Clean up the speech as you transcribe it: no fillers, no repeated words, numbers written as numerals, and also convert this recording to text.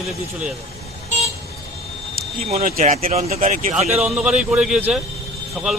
ফেলে দিয়ে চলে যাবে। কি মনে হচ্ছে, রাতের অন্ধকারে কি? রাতের অন্ধকারেই করে গিয়েছে। সকাল।